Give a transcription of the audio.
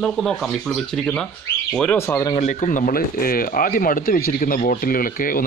നമുക്ക് നോക്കാം. ഇപ്പോൾ വെച്ചിരിക്കുന്ന ഓരോ സാധനങ്ങളിലേക്കും നമ്മൾ ആദ്യം അടുത്ത് വെച്ചിരിക്കുന്ന ബോട്ടിലുകളൊക്കെ ഒന്ന്.